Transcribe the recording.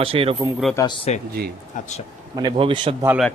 মাসে এরকম গ্রোথ আসছে। জি। আচ্ছা, মানে ভবিষ্যৎ ভালো।